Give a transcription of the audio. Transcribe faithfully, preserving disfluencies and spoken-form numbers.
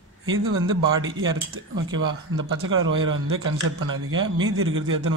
இது வந்து பாடி எர்த், ஓகேவா? இந்த பச்சை கலர் ஒயரை வந்து கன்சிடர் பண்ணாதீங்க. மீதி இருக்கிறது எத்தனை?